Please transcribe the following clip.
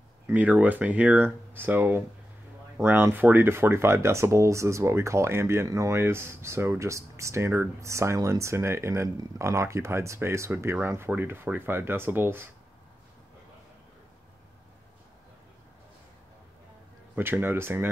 Meter with me here. So around 40 to 45 decibels is what we call ambient noise. So just standard silence in an unoccupied space would be around 40 to 45 decibels. What you're noticing there.